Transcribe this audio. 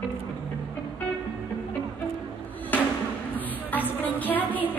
อาจจะเป็นแค่เพียง